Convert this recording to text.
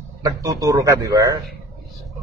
Nagtuturo ka, di ba?